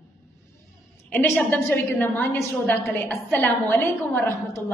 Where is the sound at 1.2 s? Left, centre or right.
Left.